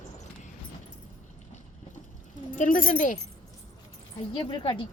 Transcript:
திரும்ப தம்பி. ஐயா, இப்படி கடி.